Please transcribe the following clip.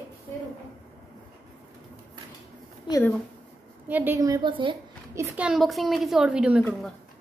ये देखो, ये डेक मेरे पास है। इसके अनबॉक्सिंग मैं किसी और वीडियो में करूँगा।